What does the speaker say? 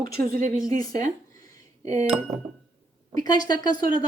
Çözülebildiyse. Birkaç dakika sonra da.